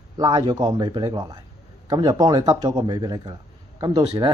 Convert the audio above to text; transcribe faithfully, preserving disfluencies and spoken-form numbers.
拉咗個尾迫力落嚟，咁就幫你揼咗個尾迫力㗎啦。咁到時咧。